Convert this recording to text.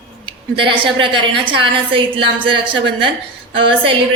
तर अशा प्रकारे ना छान असं इथलं आमचं रक्षाबंधन सेलिब्रेट.